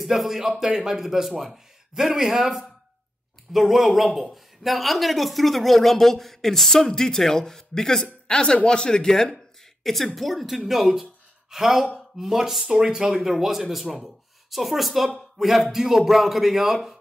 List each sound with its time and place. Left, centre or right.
0.0 s a man's voice: centre
9.8 s a man's voice: centre
12.9 s speech: right
13.2 s a man's voice: centre